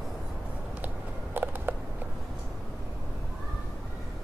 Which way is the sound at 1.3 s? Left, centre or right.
Right.